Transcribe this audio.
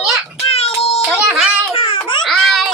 Sonia, hi. Hi.